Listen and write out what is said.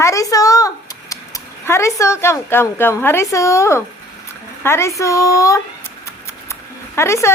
Harisu, Harisu, come, come, come. Harisu, Harisu, Harisu.